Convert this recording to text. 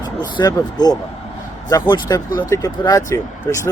У себе вдома. Захочете оплатити операцію, прийшли.